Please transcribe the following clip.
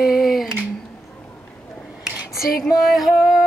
Take my heart.